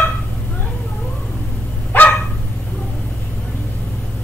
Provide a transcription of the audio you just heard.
I know.